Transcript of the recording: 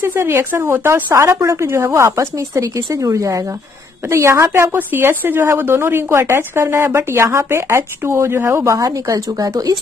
से रिएक्शन होता है और सारा प्रोडक्ट जो है वो आपस में इस तरीके से जुड़ जाएगा। मतलब यहाँ पे आपको CH से जो है वो दोनों रिंग को अटैच करना है, बट यहाँ पे H2O जो है वो बाहर निकल चुका है। तो इस